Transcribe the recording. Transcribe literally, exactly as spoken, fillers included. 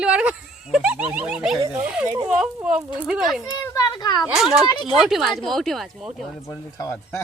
ও, ও, বুঝতে পারিনি। হ্যাঁ, মৌটি মাছ, মৌটি মাছ, মৌটি মাছ। খাওয়া।